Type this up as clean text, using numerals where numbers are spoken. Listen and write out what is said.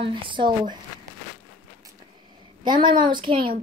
So then my mom was carrying a